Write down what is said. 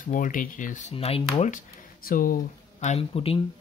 Voltage is 9 volts. So I'm putting